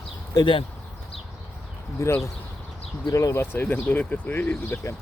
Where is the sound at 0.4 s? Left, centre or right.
Left.